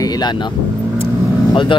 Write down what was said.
Ilan, no? Although